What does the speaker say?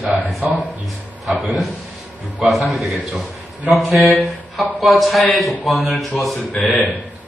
해서 이 답은 6과 3이 되겠죠. 이렇게 합과 차의 조건을 주었을 때.